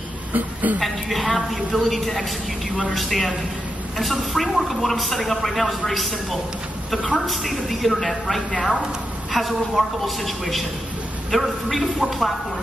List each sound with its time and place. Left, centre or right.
0.3 s a woman's voice: right
0.7 s a woman's voice: centre
7.2 s speech: centre